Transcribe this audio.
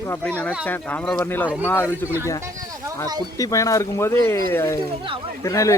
அப்படின்னு நினச்சேன். தாமிரபரணியில் ரொம்ப நாள் கழிச்சு குளிக்கேன். நான் குட்டி பையனாக இருக்கும்போது திருநெல்வேலி.